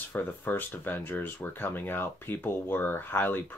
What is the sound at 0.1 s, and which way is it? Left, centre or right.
Speech, left.